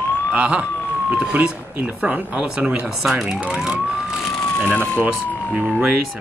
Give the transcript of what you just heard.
Aha! With the police in the front, all of a sudden we have a siren going on. And then of course we will race.